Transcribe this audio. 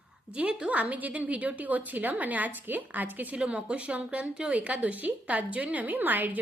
যেহেতু আমি যেদিন ভিডিওটি করছিলাম, মানে আজকে ছিল মকর সংক্রান্তি ও একাদশী, তার জন্য আমি মায়ের